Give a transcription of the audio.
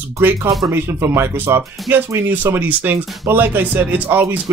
Great confirmation from Microsoft. Yes, we knew some of these things, but like I said, it's always great.